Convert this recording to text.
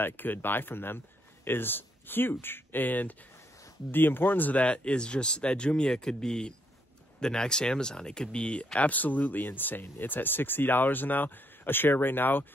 That could buy from them is huge. And the importance of that is just that Jumia could be the next Amazon. It could be absolutely insane. It's at $60 now a share right now.